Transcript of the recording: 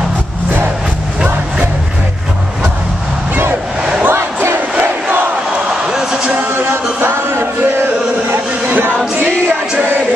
1, 2, 3, 4. 1, 2, 1, 2, 3, 4. There's a trail of the fountain of youth. Now I'm dehydrated.